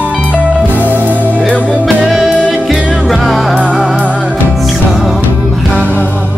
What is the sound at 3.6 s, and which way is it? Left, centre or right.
Music, centre.